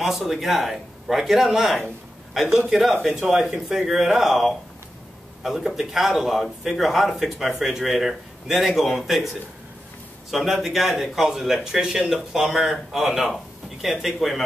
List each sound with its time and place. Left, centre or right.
0.0 s a man's voice: centre
10.3 s a man's voice: centre
11.8 s speech: centre
12.1 s a man's voice: centre